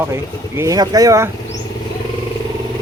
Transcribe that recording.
Okay. Ingat kayo ah.